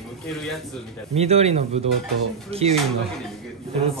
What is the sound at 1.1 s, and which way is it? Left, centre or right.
Speech, right.